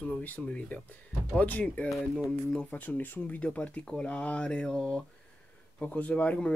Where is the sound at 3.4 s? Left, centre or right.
Left.